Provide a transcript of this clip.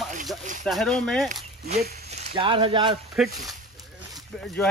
शहरों में ये 4000 फीट जो।